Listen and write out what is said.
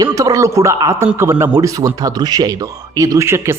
ಎಂಥವರಲ್ಲೂ ಕೂಡ ಆತಂಕವನ್ನ ಮೂಡಿಸುವಂತಹ ದೃಶ್ಯ ಇದು. ಈ ದೃಶ್ಯಕ್ಕೆ.